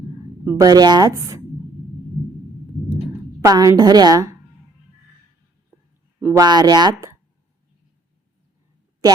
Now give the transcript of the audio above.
बऱ्याच पांढऱ्या वाऱ्यात.